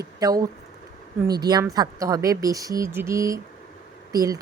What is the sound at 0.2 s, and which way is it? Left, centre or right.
Speech, centre.